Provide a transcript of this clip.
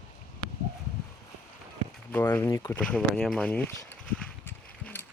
W gołębniku to chyba nie ma nic.